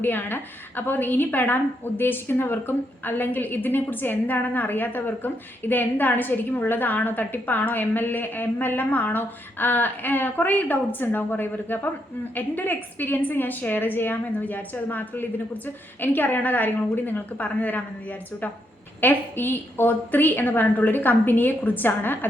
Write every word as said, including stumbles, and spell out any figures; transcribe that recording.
കൂടിയാണ്. അപ്പോൾ ഇനി പെടാൻ ഉദ്ദേശിക്കുന്നവർക്കും അല്ലെങ്കിൽ ഇതിനെക്കുറിച്ച് എന്താണെന്ന് അറിയാത്തവർക്കും ഇത് എന്താണ് ശരിക്കും ഉള്ളതാണോ, തട്ടിപ്പാണോ, M L A M L M ആണോ, കുറേ ഡൗട്ട്സ് ഉണ്ടാവും കുറേ പേർക്ക്. അപ്പം ഉം, എന്റെ ഒരു എക്സ്പീരിയൻസ് ഞാൻ ഷെയർ ചെയ്യാമെന്ന് വിചാരിച്ചു. അത് മാത്രമല്ല, ഇതിനെക്കുറിച്ച് എനിക്കറിയേണ്ട കാര്യങ്ങളും കൂടി നിങ്ങൾക്ക് പറഞ്ഞു തരാമെന്ന് വിചാരിച്ചു കേട്ടോ. F E O three എന്ന് പറഞ്ഞിട്ടുള്ളൊരു കമ്പനിയെ കുറിച്ചാണ്.